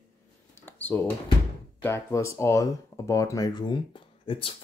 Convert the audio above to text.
So that was all about my room. It's